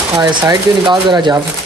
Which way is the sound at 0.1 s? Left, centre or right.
Centre.